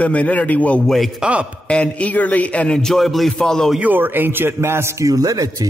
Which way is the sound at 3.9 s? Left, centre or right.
Right.